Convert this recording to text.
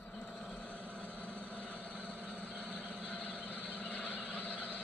(no speech)